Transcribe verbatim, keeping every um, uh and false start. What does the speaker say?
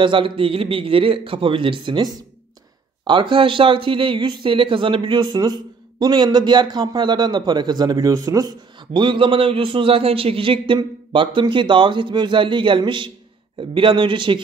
Yazarlıkla ilgili bilgileri kapabilirsiniz. Arkadaş davetiyle yüz T L kazanabiliyorsunuz. Bunun yanında diğer kampanyalardan da para kazanabiliyorsunuz. Bu uygulamanın videosunu zaten çekecektim. Baktım ki davet etme özelliği gelmiş. Bir an önce çekeyim.